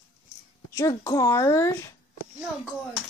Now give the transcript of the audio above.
You're guard? No, guard.